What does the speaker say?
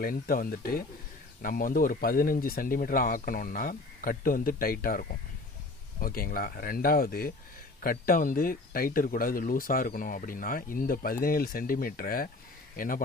லென்த்தை வந்துட்டு நம்ம வந்து ஒரு 15 சென்டிமீட்டராக ஆக்கணும்னா கட்டு வந்து டைட்டாக இருக்கும். ஓகேங்களா? ரெண்டாவது, கட்டை வந்து டைட் இருக்கக்கூடாது, லூஸாக இருக்கணும் அப்படின்னா இந்த 17 சென்டிமீட்டரை என்ன